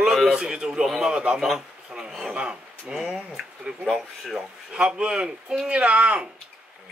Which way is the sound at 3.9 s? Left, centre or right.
Centre.